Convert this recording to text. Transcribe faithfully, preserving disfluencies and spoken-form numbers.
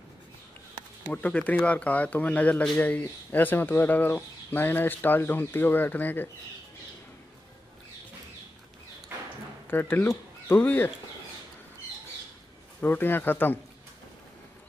मोटू कितनी बार कहा है तुम्हें नज़र लग जाएगी, ऐसे मत बैठा करो, नए नए स्टाइल ढूंढती हो बैठने के। क्या टिल्लू तू भी है? रोटियां ख़त्म।